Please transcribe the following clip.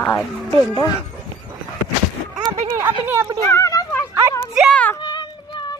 അടിയുണ്ട്. അഭിനയ അഭിനയ അഭിനയ. അച്ഛാ.